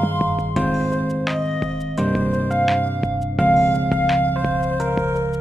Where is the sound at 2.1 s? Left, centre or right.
Centre.